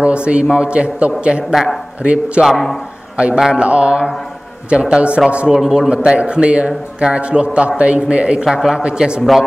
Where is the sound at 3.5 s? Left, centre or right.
Right.